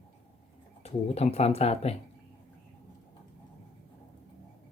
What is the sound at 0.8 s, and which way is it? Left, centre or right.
Speech, left.